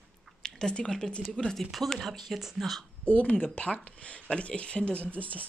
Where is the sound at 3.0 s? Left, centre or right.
Left.